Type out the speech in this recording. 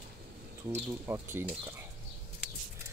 Tudo ok no carro.